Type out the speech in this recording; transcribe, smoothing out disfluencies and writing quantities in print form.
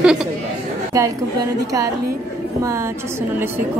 È il compleanno di Carly, ma ci sono le sue.